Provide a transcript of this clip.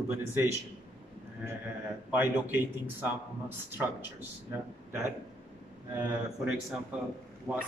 Urbanization by locating some structures. Yeah, that, for example, was.